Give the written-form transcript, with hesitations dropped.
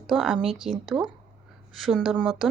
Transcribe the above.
তো আমি কিন্তু সুন্দর মতন।